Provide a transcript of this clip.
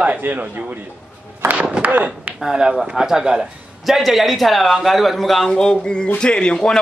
Eno giwulire. Alaba atagala. Jjajja yali talaba ng'ali watumugamba nguteebye nkoona.